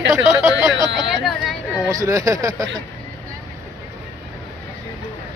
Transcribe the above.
面白い。